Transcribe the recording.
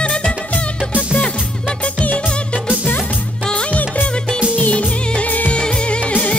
මට කීවාට ගොතා ආයෙත් රැවටෙන්නේ නෑ.